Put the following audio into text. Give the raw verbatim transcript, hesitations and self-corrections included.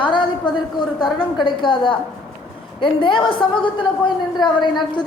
ஆராதிப்பதற்கு ஒரு தருணம் கிடைக்காதா? என் தேவ சமூகத்தில் போய் நின்று அவரை நான்.